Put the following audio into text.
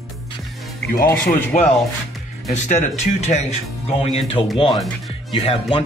You also as well, instead of two tanks going into one, you have one